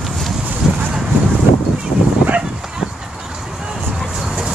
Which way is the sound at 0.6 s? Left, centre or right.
Centre.